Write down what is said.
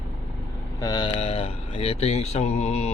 Ito yung isang